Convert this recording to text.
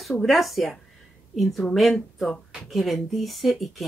Su gracia, instrumento que bendice y que